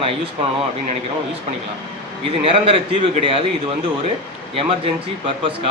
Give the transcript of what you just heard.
நான் யூஸ் பண்ணணும் அப்படின்னு நினைக்கிறோம், யூஸ் பண்ணிக்கலாம். இது நிரந்தர தீர்வு கிடையாது. இது வந்து ஒரு எமர்ஜென்சி பர்பஸ்க்காக.